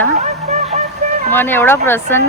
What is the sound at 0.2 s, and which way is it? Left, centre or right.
Music, centre.